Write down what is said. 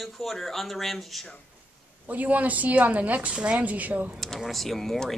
New quarter on The Ramsey Show. What do you want to see on the next Ramsey Show? I want to see a more